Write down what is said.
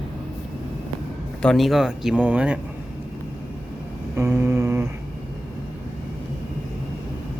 ตอนนี้ก็กี่โมงแล้วเนี่ย